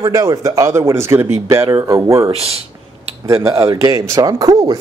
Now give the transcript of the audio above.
Never know if the other one is going to be better or worse than the other game. So I'm cool with